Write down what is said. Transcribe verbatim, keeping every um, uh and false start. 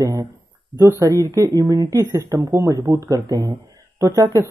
हैं जो शरीर के इम्यूनिटी सिस्टम को मजबूत करते हैं, त्वचा के।